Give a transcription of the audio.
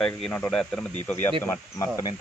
එක කියනවට වඩා ඇත්තටම දීප ව්‍යාප්ත මට්ටමින්.